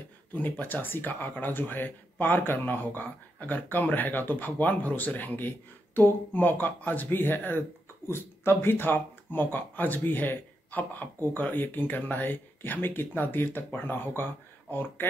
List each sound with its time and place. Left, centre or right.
0.3 s speech: left